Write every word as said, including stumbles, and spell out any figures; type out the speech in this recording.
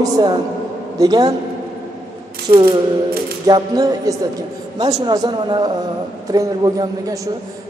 Olmaysan degan shu gapni eslatgan. Man shu narsani mana trener bo'lganimdan keyin shu.